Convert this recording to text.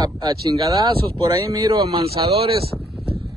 A chingadazos, por ahí miro amansadores.